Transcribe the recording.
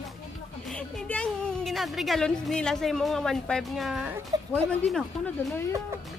Hindi ang ginadregalon nila sa imo nga 1.5 nga. Why man din ako nadala ya.